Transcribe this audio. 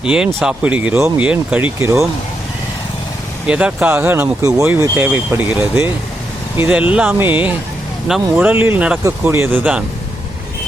ஏன் சாப்பிடுகிறோம், ஏன் கழிக்கிறோம், எதற்காக நமக்கு ஓய்வு தேவைப்படுகிறது, இதெல்லாமே நம் உடலில் நடக்கக்கூடியது தான்.